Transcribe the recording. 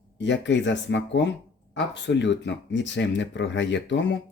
який за смаком абсолютно нічим не програє тому,